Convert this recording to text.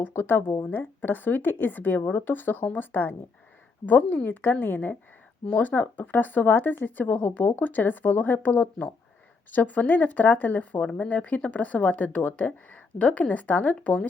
Шовку та вовни прасуйте із вивороту в сухому стані. Вовняні тканини можна прасувати з ліцьового боку через вологе полотно. Щоб вони не втратили форми, необхідно прасувати доти, доки не стануть повністю.